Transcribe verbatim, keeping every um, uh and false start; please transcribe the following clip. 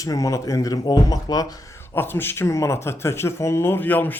Min manat endirim olunmaqla altmış iki min manata təklif olunur. Real.